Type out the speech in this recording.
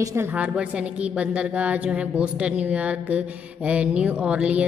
National harbours यानी कि बंदरगाह जो है Boston, New York, new Orleans.